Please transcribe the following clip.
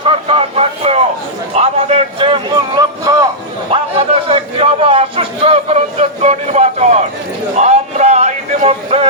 সরকার থাকলেও আমাদের যে মূল লক্ষ্য বাংলাদেশ একটি অবাধ, সুষ্ঠু, গ্রহণযোগ্য নির্বাচন। আমরা ইতিমধ্যে।